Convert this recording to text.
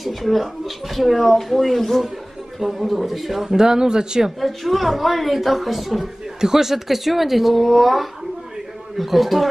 Чем я был, тем буду, вот и все. Да, ну зачем? Я чё, нормальный и так костюм. Ты хочешь этот костюм одеть? Ну. Ну, какой?